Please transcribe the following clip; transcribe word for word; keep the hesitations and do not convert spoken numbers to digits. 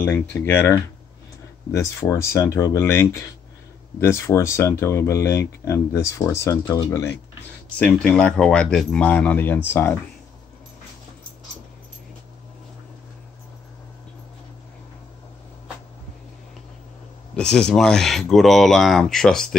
Linked together. This four center will be linked, this four center will be linked, and this four center will be linked. Same thing like how I did mine on the inside. This is my good old um, trusty.